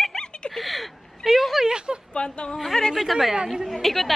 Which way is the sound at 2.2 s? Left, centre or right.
Left.